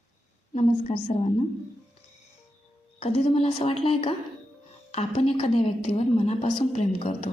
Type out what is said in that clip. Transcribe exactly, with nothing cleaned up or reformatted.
नमस्कार सर्वांना. कधी तुम्हाला असं वाटलं आहे का, आपण एखाद्या व्यक्तीवर मनापासून प्रेम करतो?